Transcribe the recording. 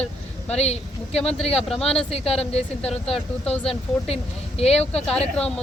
మరి ముఖ్యమంత్రిగా ప్రమాణ స్వీకారం చేసిన తర్వాత 2014 ఏ ఒక్క కార్యక్రమం.